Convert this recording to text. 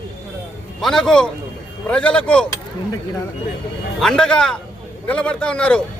మనకు ప్రజలకు అండగా నిలబడతా ఉన్నారు.